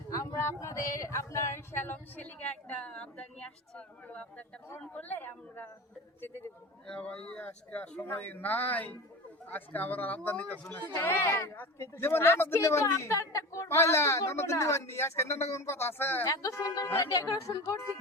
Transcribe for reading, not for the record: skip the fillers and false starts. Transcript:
আমরা আপনার শ্যালক শ্যালিকা একটা আবদার নিয়ে আসছি, তো আবদারটা পূরণ করলে আমরা যেতে দেবো। এ ভাই, আজকে আর সময় নাই, আজকে আবার আবদার নিতেছ না? হ্যাঁ। নেবান, আজকে তো আবদারটা করবো, আজকে করবো পাইলা ননদ না। নিবান নি, আজকে নানা কোন কথা আছে। এত সুন্দর করে ডেকোরেশন করছি।